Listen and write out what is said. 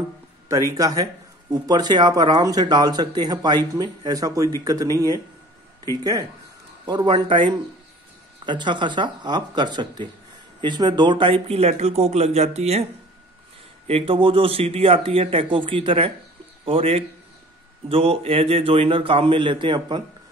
तरीका है। ऊपर से आप आराम से डाल सकते हैं पाइप में, ऐसा कोई दिक्कत नहीं है, ठीक है। और वन टाइम अच्छा खासा आप कर सकते हैं। इसमें दो टाइप की लेटरल कोक लग जाती है, एक तो वो जो सीधी आती है टेक ऑफ की तरह, और एक जो as a joiner काम में लेते हैं अपन।